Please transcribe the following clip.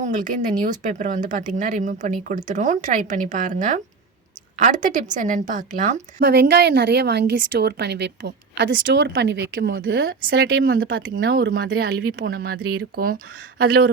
உங்களுக்கு இந்த news paper வந்து பார்த்திங்கன்னா ரிமூவ் பண்ணி கொடுத்துரும். ட்ரை பண்ணி பாருங்கள். அடுத்த டிப்ஸ் என்னென்னு பார்க்கலாம். நம்ம வெங்காயம் நிறைய வாங்கி ஸ்டோர் பண்ணி வைப்போம். அது ஸ்டோர் பண்ணி வைக்கும் போது சில டைம் வந்து பார்த்திங்கன்னா ஒரு மாதிரி அழுவி போன மாதிரி இருக்கும். அதில் ஒரு